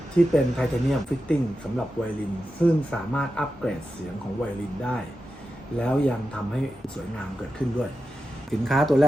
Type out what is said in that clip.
ที่เป็นไทเทเนียม fitting สำหรับไวโอลิน ซึ่งสามารถอัปเกรดเสียงของไวโอลินได้ แล้วยังทำให้สวยงามเกิดขึ้นด้วย สินค้าตัวแรก